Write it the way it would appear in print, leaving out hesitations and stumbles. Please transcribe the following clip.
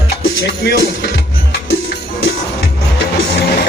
Çekmiyor mu?